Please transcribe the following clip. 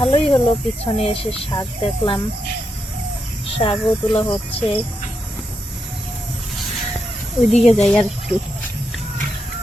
ভালোই হলো, পিছনে এসে শাক দেখলাম, শাকও তোলা হচ্ছে। ওইদিকে যাই আর একটু।